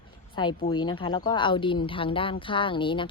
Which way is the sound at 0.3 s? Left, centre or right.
Centre.